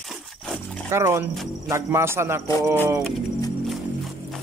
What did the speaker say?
Karon nagmasa na ko og.